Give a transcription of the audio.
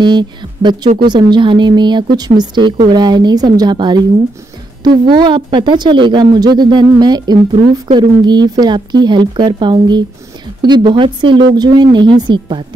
बच्चों को समझाने में या कुछ मिस्टेक हो रहा है, नहीं समझा पा रही हूँ, तो वो आप पता चलेगा मुझे, तो then मैं इम्प्रूव करूँगी, फिर आपकी हेल्प कर पाऊँगी, क्योंकि बहुत से लोग जो हैं नहीं सीख पाते।